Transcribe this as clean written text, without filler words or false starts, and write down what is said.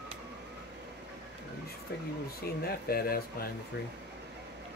You should figure you would have seen that fat ass behind the tree.